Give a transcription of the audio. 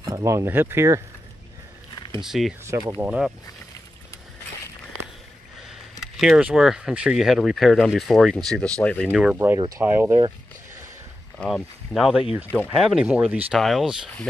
Along the hip here, you can see several going up. Here's where I'm sure you had a repair done before. You can see the slightly newer, brighter tile there. Now that you don't have any more of these tiles,